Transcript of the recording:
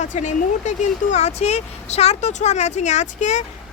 আছেন। এই মুহূর্তে কিন্তু আছি সার্থ ছোঁয়া ম্যাচিংয়ে। আজকে।